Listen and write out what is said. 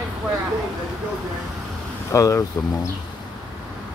Oh, there's the mall.